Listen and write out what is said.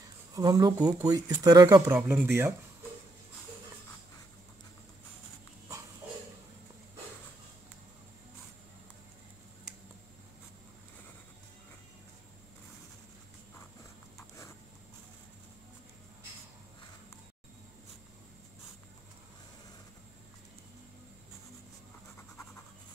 अब हम लोग को कोई इस तरह का प्रॉब्लम दिया।